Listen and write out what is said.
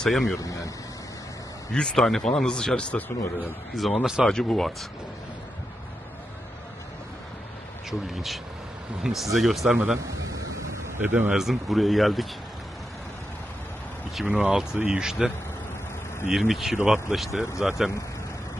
Sayamıyorum yani. 100 tane falan hızlı şarj istasyonu var herhalde. Bir zamanlar sadece bu vardı. Çok ilginç. Bunu size göstermeden edemezdim. Buraya geldik. 2016 i3'le 22 kW'la işte zaten.